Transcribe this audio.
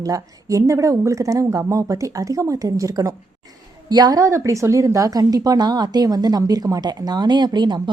என்னை விட உங்களுக்கு தானே உங்கள் அம்மாவை பற்றி அதிகமாக தெரிஞ்சிருக்கணும். யாராவது அப்படி சொல்லியிருந்தா கண்டிப்பாக நான் அத்தையை வந்து நம்பியிருக்க மாட்டேன். நானே அப்படியே நம்ப.